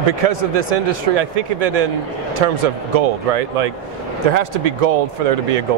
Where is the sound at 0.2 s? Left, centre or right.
Right.